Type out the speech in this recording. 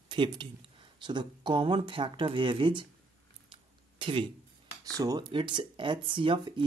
15. So the common factor here is 3. So its HCF